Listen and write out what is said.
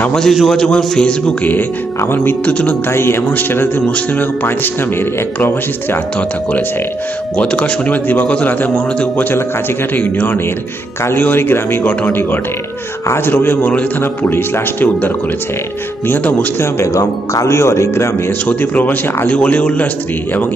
সামাজিক যোগাযোগ মাধ্যম ফেসবুকে আমার মৃত্যুর জন্য দায়ী এমন স্ট্যাটাস দিয়ে মুসলিম বেগম 35 নামের এক প্রবাসী স্ত্রী আত্মহত্যা করেছে। গতকাল শনিবার দিবাগত রাতে মনোহরদী উপজেলা কাজীঘাটা ইউনিয়নের কালিয়ারি গ্রামে ঘটনাটি ঘটে। আজ রবিবার মনোহরদী থানা পুলিশ লাশটি উদ্ধার করেছে। নিহত মুসলিমা বেগম কালিয়ারি গ্রামে সৌদি প্রবাসী আলী অলিউল্লাহর স্ত্রী এবং